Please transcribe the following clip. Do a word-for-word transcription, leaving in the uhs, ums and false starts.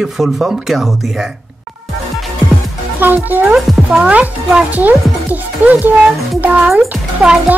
Full form क्या होती है। Thank you for watching this video. Don't forget.